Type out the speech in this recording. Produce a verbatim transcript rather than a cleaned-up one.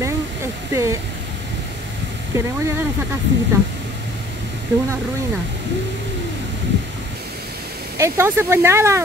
Ven, este, queremos llegar a esa casita, que es una ruina. Entonces, pues nada.